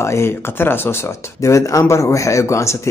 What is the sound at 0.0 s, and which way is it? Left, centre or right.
Speech, left.